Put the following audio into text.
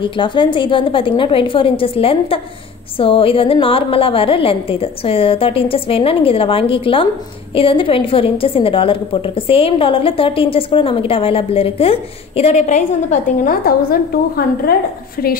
வாங்கிக்கலாம் ஃப்ரெண்ட்ஸ். இது வந்து பார்த்தீங்கன்னா 24 inches length. So இது வந்து நார்மலாக வர லென்த் இது. ஸோ 30 இன்ச்சஸ் வேணால் நீங்கள் இதில் வாங்கிக்கலாம். இது வந்து 24 இன்ச்சஸ் இந்த டாலருக்கு போட்டிருக்கு. சேம் டாலரில் 30 இன்ச்சஸ் கூட நம்மக்கிட்ட அவைலபிள் இருக்குது. இதோடைய ப்ரைஸ் வந்து பார்த்தீங்கன்னா 1200 ஃப்ரீ.